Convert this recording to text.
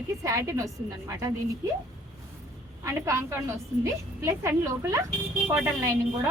Satin వస్తుంది అనమాట దీనికి. అండ్ కాంకాన్ వస్తుంది. ప్లస్ అండ్ లోపల కాటన్ లైనింగ్ కూడా.